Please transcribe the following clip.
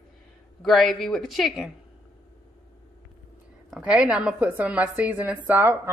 gravy with the chicken. Okay, now I'm going to put some of my seasoning salt.